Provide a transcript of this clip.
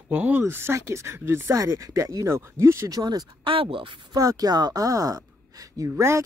Well, all the psychics decided that, you know, you should join us. I will fuck y'all up. You rag.